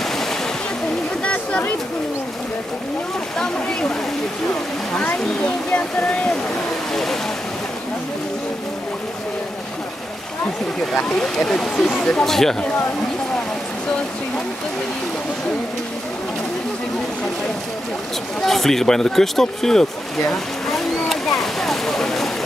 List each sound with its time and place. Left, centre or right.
0.0 s a sound: centre
1.2 s a sound: centre
3.3 s speech: centre
5.0 s speech: left
6.9 s speech: centre
11.1 s speech: centre
18.4 s speech: centre
20.6 s vehicle: centre